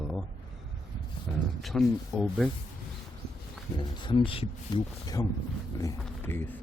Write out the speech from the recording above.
1536평 되겠습니다.